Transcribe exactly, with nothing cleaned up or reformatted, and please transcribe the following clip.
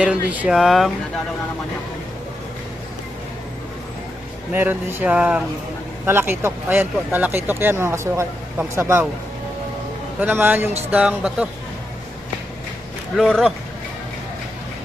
Meron din siyang Dinadalaw na naman niya. Meron din siyang talakitok. Ayan po, talakitok yan mga kasuki, pangsabaw. Ito naman yung isdang bato. Loro.